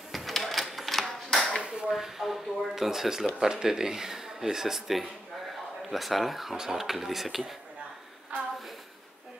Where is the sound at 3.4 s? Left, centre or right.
Centre.